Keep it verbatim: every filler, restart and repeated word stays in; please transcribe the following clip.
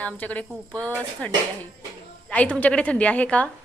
आमच्याकडे खूपच थंडी आहे. आई, तुमच्याकडे थंडी आहे का?